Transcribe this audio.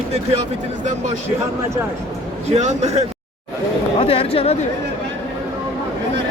Kıyafetinizden başlayalım. Cihan. Hadi Ercan hadi.